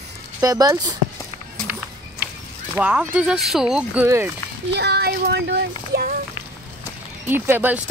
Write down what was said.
Pebbles. Wow, these are so good. Yeah, I want one. Yeah. ఈ pebbles.